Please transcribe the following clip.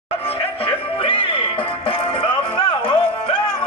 Attention, please! The Vowel Family!